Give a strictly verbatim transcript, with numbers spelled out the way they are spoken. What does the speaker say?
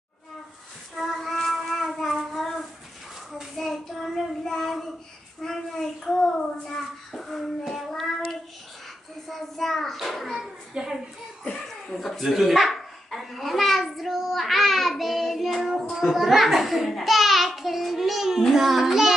وهذا الخروف الزيتون بلادي من يكون والمواوي تتزاحم. زيتون. مزروعة بين الخضرة تاكل مني.